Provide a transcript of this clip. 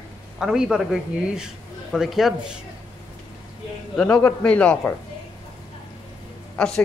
And a wee bit of good news for the kids. The Nugget meal offer. That's